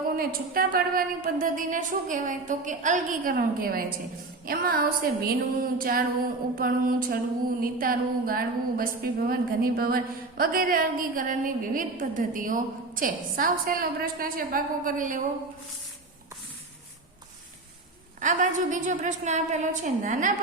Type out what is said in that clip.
છૂટા પાડવાની પદ્ધતિને શું કહેવાય? તો કે અલગીકરણ કહેવાય છે. એમાં આવશે વીણવું, ચાળવું, ઉપણવું, છડવું, નિતારવું, ગાળવું, બાષ્પીભવન, ઘનીભવન વગેરે અલગીકરણની વિવિધ પદ્ધતિઓ છે. સાવ સહેલો પ્રશ્ન છે, પાકો કરી લેવો. આ બાજુ બીજો પ્રશ્ન આપેલો છે, નાના.